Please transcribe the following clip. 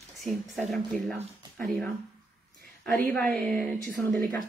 Sì, stai tranquilla, arriva. Arriva e ci sono delle carte.